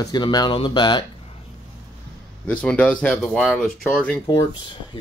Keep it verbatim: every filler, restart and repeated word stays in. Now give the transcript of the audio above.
That's gonna mount on the back. This one does have the wireless charging ports. You